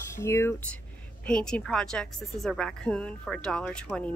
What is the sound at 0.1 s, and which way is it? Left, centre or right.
A woman's voice, centre.